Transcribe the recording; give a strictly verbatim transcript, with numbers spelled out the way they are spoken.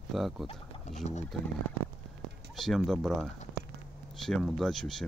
Так вот живут они. Всем добра, всем удачи, всем.